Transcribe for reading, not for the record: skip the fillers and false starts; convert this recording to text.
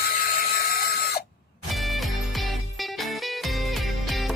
(no speech)